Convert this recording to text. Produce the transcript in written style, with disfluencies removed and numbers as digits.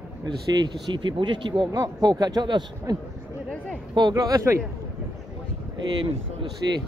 As I say, you can see people just keep walking up. Paul, catch up with us. Where is he? Paul, go up this way. As I say,